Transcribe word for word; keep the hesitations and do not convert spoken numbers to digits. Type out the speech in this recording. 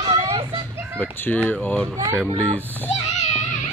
बच्चे और फैमिलीज।